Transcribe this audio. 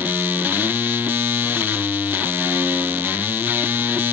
(no speech)